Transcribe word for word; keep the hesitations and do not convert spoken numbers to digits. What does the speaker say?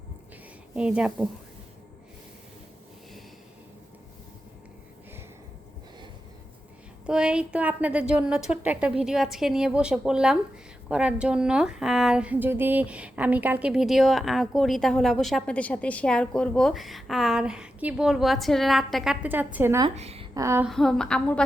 এই যে আপু। তো এই তো আপনাদের জন্য ছোট্ট একটা ভিডিও আজকে নিয়ে বসে পড়লাম করার জন্য। আর যদি আমি কালকে ভিডিও করি তাহলে অবশ্যই আপনাদের সাথে শেয়ার করব। আর কি বলবো, আজকে রাতটা কাটতে চাচ্ছে না। আম্মুর।